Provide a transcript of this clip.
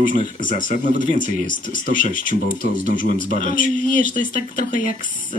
Różnych zasad, nawet więcej jest, 106, bo to zdążyłem zbadać. Ale wiesz, to jest tak trochę jak z